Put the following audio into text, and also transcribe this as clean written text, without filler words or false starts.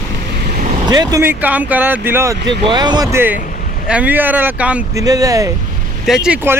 जे तुम्ही काम करायला दिलं, जे गोव्यामध्ये MVRला काम दिलेले आहे, त्याची क्वालिटी.